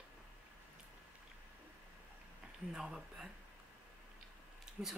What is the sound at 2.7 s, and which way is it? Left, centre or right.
Speech, centre.